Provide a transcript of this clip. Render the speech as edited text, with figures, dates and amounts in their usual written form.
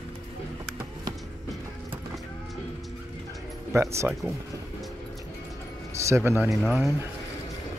Batcycle, $7.99.